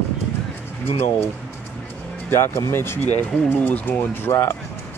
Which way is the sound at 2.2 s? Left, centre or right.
Left.